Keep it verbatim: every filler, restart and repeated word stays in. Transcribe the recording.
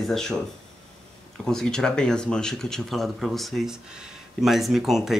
Achou? Eu consegui tirar bem as manchas que eu tinha falado pra vocês. Mas me conta aí.